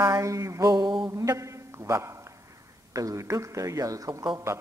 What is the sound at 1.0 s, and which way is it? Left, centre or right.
A man's voice, right.